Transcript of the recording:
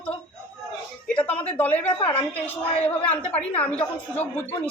তো এটা তো আমাদের দলের ব্যাপার, আমি তো এই সময় এভাবে আনতে পারি না। আমি যখন সুযোগ বুঝবো।